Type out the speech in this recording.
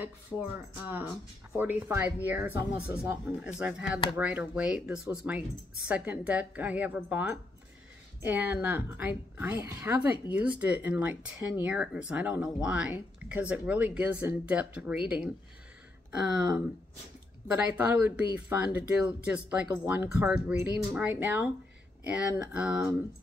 For 45 years, almost as long as I've had the Rider Waite. This was my second deck I ever bought. And I haven't used it in like 10 years. I don't know why, because it really gives in-depth reading. But I thought it would be fun to do just like a one card reading right now. And